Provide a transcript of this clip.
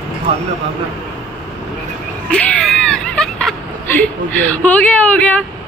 भागना भागना। हो गया हो गया।